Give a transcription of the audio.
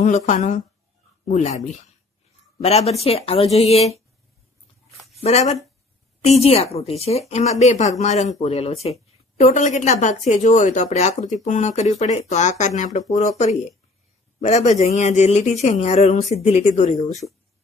હું લખવાનું? ગુલાબી. બરાબર છે. આગળ જોઈએ. બરાબર, ત્રીજી આકૃતિ છે, એમાં બે ભાગમાં રંગ પૂરેલો છે. ટોટલ કેટલા ભાગ છે જોવો હોય તો આપણે આકૃતિ પૂર્ણ કરવી પડે. તો આકારને આપણે પૂરો કરીએ. બરાબર છે. અહીંયા જે લીટી છે એની હારે હું સીધી લીટી દોરી દઉં છું.